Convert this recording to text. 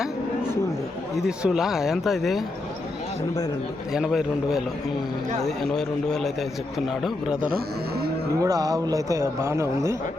ఇది సూలా? ఎంత ఇది? 82. 82,000. అది 82,000 అయితే చెప్తున్నాడు బ్రదరు. ఇవి కూడా ఆవులు అయితే బాగానే ఉంది.